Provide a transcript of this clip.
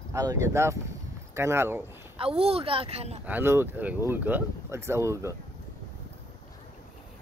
Al Jaddaf Canal. Awuga Canal. Ano? Awuga? What's Awuga?